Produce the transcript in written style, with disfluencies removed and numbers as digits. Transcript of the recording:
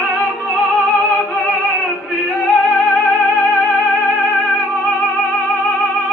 Ardente prière.